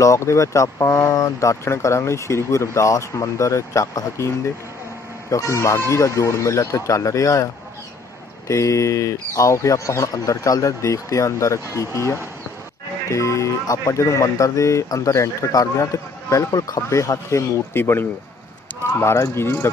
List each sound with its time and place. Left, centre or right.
0.0 s speech: left
5.3 s speech: left
8.5 s speech: left